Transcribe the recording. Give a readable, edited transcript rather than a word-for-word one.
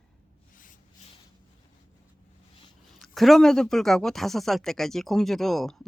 그럼에도 불구하고 5살 때까지 공주로.